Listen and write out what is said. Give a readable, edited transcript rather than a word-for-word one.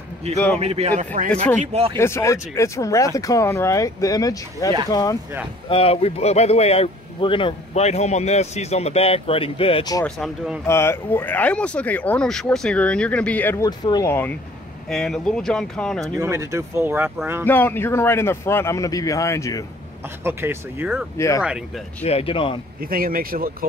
You want me to be out of frame? I keep walking towards you. It's from Wrath of Khan, right? The image? Wrath of Khan? Yeah. By the way, we're going to ride home on this. He's on the back riding bitch. Of course, I'm doing... I almost look like Arnold Schwarzenegger, and you're going to be Edward Furlong and Little John Connor. And you want me to do full wraparound? No, you're going to ride in the front. I'm going to be behind you. Okay, so you're riding bitch. Yeah, get on. You think it makes you look cool?